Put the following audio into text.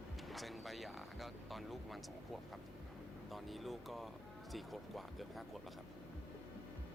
เซ็นใบหย่าก็ตอนลูกประมาณ2 ขวบครับ ตอนนี้ลูกก็4 ขวบกว่าเกือบ5 ขวบแล้วครับ